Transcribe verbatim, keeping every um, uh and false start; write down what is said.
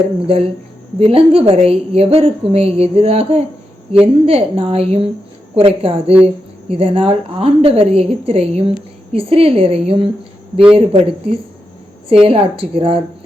முதல் விலங்கு வரை எவருக்குமே எதிராக எந்த நாயும் குரைக்காது. இதனால் ஆண்டவர் எகிப்தியரையும் இஸ்ரயேலரையும் வேறுபடுத்திச் செயலாற்றுகிறார்.